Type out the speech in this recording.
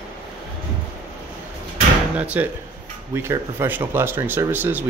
And that's it. WeCare Professional Plastering Services. We